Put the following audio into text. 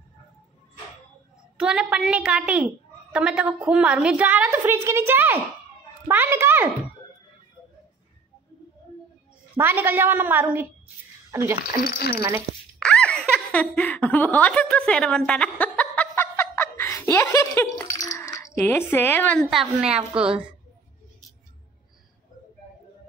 तूने पन्नी काटी तो मैं तेरे को खूब मारूंगी। जा रहा तो फ्रिज के नीचे, बाहर निकल, बाहर निकल जा वरना मारूंगी। अभी जा, अभी नहीं माने। बहुत तो शेर बनता ना। ये शेर बनता अपने आप को।